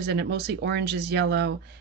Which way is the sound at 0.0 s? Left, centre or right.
Right.